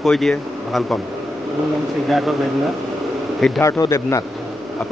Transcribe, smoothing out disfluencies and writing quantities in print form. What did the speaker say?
কৈ দিয়ে ভাল পাম। মোৰ নাম সিদ্ধাৰ্থ দেৱনাথ। সিদ্ধাৰ্থ দেৱনাথ।